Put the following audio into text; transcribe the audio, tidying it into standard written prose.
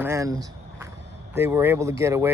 End. They were able to get away.